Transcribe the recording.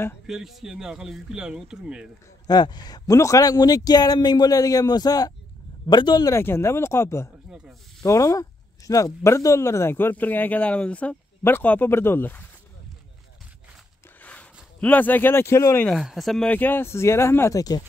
Perikisga qilib yuklanib o'tirmaydi. Ha, buni qarang, 12,5 ming bo'ladigan bo'lsa, 1 dollar ekanda buni qopi. Shunaqa. To'g'rimi? Shunaqa 1 dollardan ko'rib turgan akalarimiz bo'lsa, bir qopi 1 dollar. Xullas akalar, kelaveringlar. Hasanboy aka, sizga rahmat aka.